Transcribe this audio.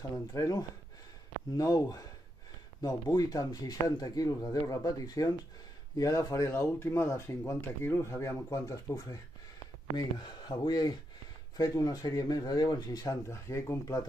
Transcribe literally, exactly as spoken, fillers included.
A l'entreno, nou, no, vuit amb seixanta quilos de deu repeticions i ara faré la última de cinquanta quilos, aviam quantes puc fer. Vinga, avui he fet una sèrie més de deu en seixanta i he completat.